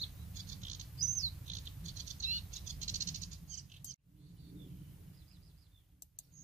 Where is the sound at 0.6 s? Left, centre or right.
Centre.